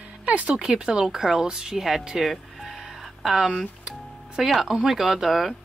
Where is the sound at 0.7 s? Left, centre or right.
Centre.